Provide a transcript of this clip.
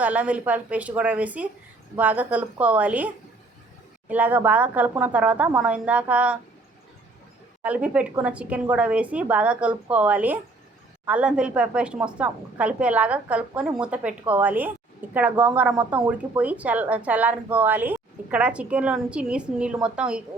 అల్లం వెల్లిపాయల పేస్ట్ కూడా వేసి బాగా కలుపుకోవాలి. ఇలాగ బాగా కలుపుకున్న తర్వాత మనం ఇందాక కలిపి పెట్టుకున్న చికెన్ కూడా వేసి బాగా కలుపుకోవాలి. అల్లం వెల్లిపాయ పేస్ట్ మొత్తం కలిపేలాగా కలుపుకొని మూత పెట్టుకోవాలి. ఇక్కడ గోంగూర మొత్తం ఉడికిపోయి చల్లారుకోవాలి. ఇక్కడ చికెన్లో నుంచి నీసు నీళ్ళు మొత్తం.